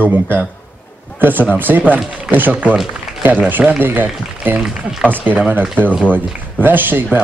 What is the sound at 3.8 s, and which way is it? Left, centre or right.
Speech, right.